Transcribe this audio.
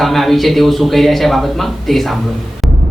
સામે આવી છે. તેઓ શું કહી રહ્યા છે આ બાબતમાં તે સાંભળો.